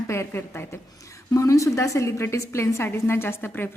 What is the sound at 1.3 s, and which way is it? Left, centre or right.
A woman's voice, left.